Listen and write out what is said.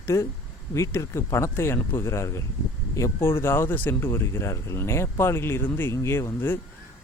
வீட்டிற்கு பணத்தை அனுப்புகிறார்கள். எப்பொழுதாவது சென்று வருகிறார்கள். நேபாளில் இருந்து இங்கே வந்து.